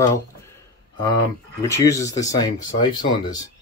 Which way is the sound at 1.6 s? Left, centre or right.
Centre.